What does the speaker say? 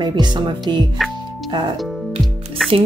Maybe some of the